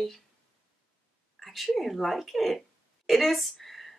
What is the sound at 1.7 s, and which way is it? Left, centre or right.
A woman's voice, centre.